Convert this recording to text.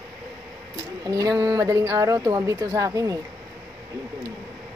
Kaninang madaling araw, tumabi to sa akin eh.